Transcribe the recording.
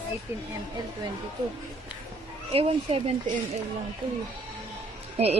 18 ml, 22. Eh, 170 ml lang to eh. Eh,